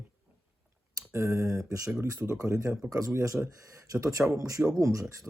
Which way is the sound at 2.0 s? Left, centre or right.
Right.